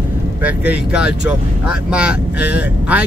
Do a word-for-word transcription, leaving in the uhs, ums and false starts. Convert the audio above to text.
Perché il calcio, ah, ma eh, anche